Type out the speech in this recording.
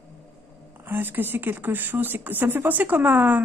Est-ce que c'est quelque chose? Ça me fait penser comme un...